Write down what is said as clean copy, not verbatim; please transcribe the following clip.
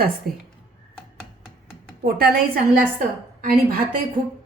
असते, पोटालाही चांगलं असतं आणि भातही खूप.